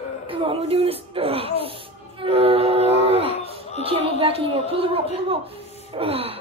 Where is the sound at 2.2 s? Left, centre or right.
Centre.